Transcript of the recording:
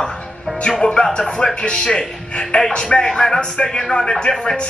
You about to flip your shit. H-Mac, man, I'm staying on a different.